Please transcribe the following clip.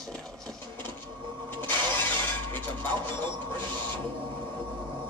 Analysis. It's about to go critical.